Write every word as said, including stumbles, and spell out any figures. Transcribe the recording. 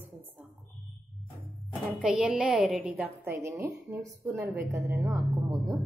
Spoon ಸಾಕು. ನಾನು ಕೈಯಲ್ಲೇ ಎರಡು ಇದಾಕ್ತಾಯಿದ್ದೀನಿ, ನೀವು ಸ್ಪೂನಲ್ಲಿ ಬೇಕಾದ್ರೂ ಹಾಕ್ಕೊಬೋದು.